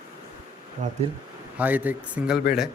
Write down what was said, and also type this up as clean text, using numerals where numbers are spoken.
राहतील. हा इथे एक सिंगल बेड आहे.